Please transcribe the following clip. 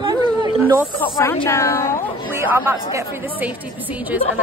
Northcott right now. We are about to get through the safety procedures and